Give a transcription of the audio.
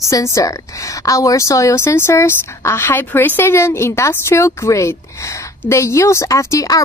Sensor. Our soil sensors are high-precision industrial grade. They use FDR.